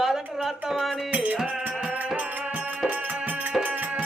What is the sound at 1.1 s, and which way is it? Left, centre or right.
Music, right.